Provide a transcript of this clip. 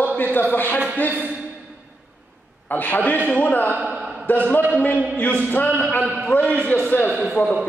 Rabbika fahaddith. Al-hadith huna does not mean you stand and praise yourself in front of